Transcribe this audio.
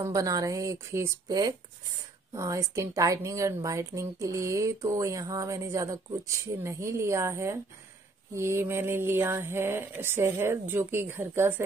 हम बना रहे हैं एक face pack skin tightening and whitening के लिए। तो यहाँ मैंने ज़्यादा कुछ नहीं लिया है, ये मैंने लिया है शहद, जो कि घर का।